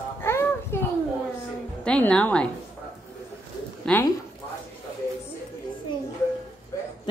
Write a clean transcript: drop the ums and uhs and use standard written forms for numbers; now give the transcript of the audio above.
Eu sei não. Tem não, é? Hein? Sim.